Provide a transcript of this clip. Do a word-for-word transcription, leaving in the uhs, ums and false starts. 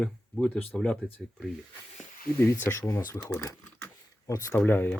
Будете вставляти цей привід. І дивіться, що у нас виходить. От вставляю я.